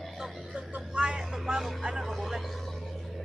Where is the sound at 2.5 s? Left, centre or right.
Centre.